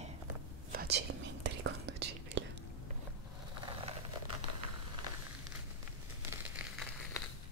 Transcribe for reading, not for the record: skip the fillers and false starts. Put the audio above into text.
Facilmente riconducibile.